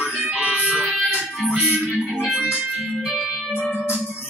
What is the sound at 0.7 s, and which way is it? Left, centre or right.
Music, right.